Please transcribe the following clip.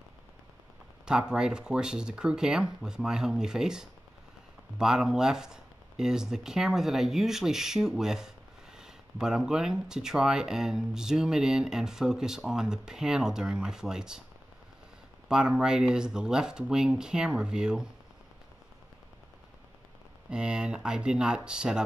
Top right, of course, is the crew cam with my homely face. Bottom left is the camera that I usually shoot with, but I'm going to try and zoom it in and focus on the panel during my flights. Bottom right is the left wing camera view, and I did not set up